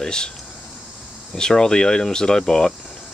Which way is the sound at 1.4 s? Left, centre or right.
Centre.